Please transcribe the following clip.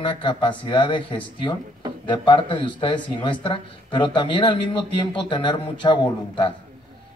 Una capacidad de gestión de parte de ustedes y nuestra, pero también al mismo tiempo tener mucha voluntad.